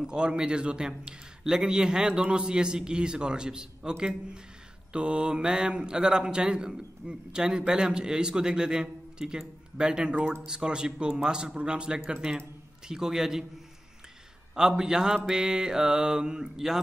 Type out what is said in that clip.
और मेजर्स होते हैं, लेकिन ये हैं दोनों CSC की ही स्कॉलरशिप्स। ओके, तो मैं अगर आपने चाइनीज़ पहले हम इसको देख लेते हैं, ठीक है, belt and road scholarship को master programme select करते हैं, ठीक हो गया जी। अब यहाँ पे।